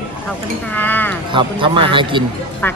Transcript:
ขอบคุณค่ะ ครับ ทำมาหากิน ฝาก